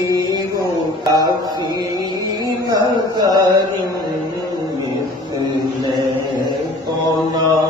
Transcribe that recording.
في نظر مثل.